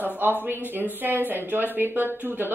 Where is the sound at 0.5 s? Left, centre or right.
Right.